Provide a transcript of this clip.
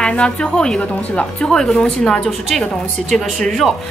来呢，最后一个东西了，最后一个东西呢就是这个东西，这个是肉。